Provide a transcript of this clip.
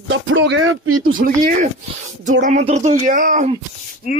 दफड़ हो गए, पीत उछल गई, जोड़ा में दर्द हो गया।